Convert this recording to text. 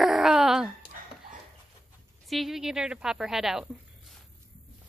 Girl. See if you can get her to pop her head out.